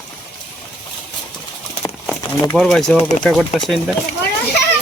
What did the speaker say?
আমরা বড় ভাই সব অপেক্ষা করতেছি।